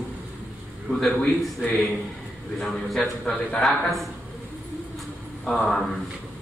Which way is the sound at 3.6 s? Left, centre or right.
Centre.